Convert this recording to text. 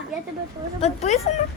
Я тебе тоже. Подписана?